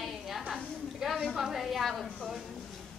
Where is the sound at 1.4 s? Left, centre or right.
Centre.